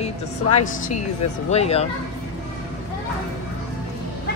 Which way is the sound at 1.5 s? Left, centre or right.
Centre.